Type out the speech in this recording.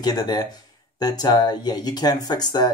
Together there that yeah, you can fix that.